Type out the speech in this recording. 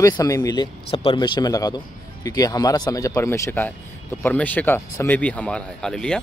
भी समय मिले सब परमेश्वर में लगा दो, क्योंकि हमारा समय जब परमेश्वर का है तो परमेश्वर का समय भी हमारा है। हालेलुया।